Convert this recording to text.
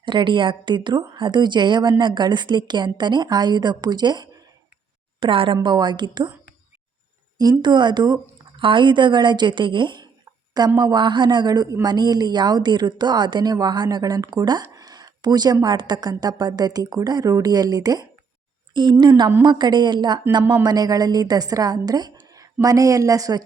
Ready ಆಗ್ತಿದ್ರು. ಅದು ಜಯವನ್ನು ಗಳಿಸಲಿಕ್ಕೆ ಅಂತಲೇ ಆಯುಧ ಪೂಜೆ ಪ್ರಾರಂಭವಾಗಿತ್ತು. ಇಂದು ಅದು ಆಯುಧಗಳ ಜೊತೆಗೆ ತಮ್ಮ ವಾಹನಗಳು ಮನೆಯಲ್ಲಿ ಯಾವುದಿರುತ್ತೋ ಅದನ್ನೇ ವಾಹನಗಳನ್ನು ಕೂಡ ಪೂಜೆ ಮಾಡ್ತಕ್ಕಂಥ ಪದ್ಧತಿ ಕೂಡ ರೂಢಿಯಲ್ಲಿದೆ. ಇನ್ನು ನಮ್ಮ ಕಡೆಯೆಲ್ಲ ನಮ್ಮ ಮನೆಗಳಲ್ಲಿ ದಸರಾ ಅಂದರೆ ಮನೆಯೆಲ್ಲ ಸ್ವಚ್ಛ.